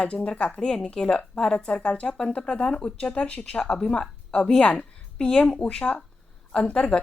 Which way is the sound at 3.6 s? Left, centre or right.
Centre.